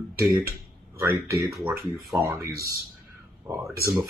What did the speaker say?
Date, right date, what we found is December.